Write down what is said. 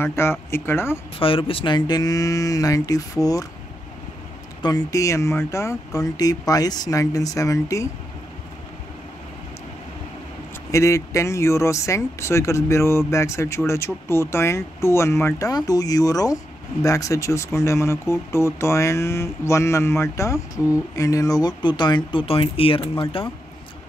ఇక్కడ 5 రూపీస్ 1994, 20 అనమాట, 20 పైస్ 1970. ఇది 10 euro cent. So ఇక్కడ మీరు బ్యాక్ సైడ్ చూడొచ్చు, 2002 అనమాట, 2 euro. Back side చూసుకుంటే మనకు 2001 అనమాట, 2 Indian logo, 2000 year అనమాట.